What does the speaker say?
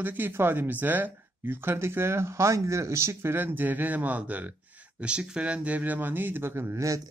Buradaki ifademize yukarıdakilerin hangileri ışık veren devre elemanıdır? Işık veren devre elemanı neydi? Bakın LED.